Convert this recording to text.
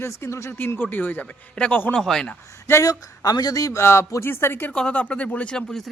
Screen হলে সেটা 3 কোটি হয়ে যাবে, এটা কখনো হয় না। যাই হোক, আমি যদি 25 তারিখের কথা তো আপনাদের বলেছিলাম, 25 তারিখ।